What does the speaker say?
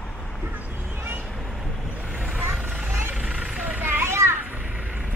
Thằng gì đây? Đồ đấy à?